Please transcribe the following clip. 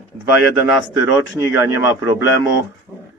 2.11 rocznik, a nie ma problemu.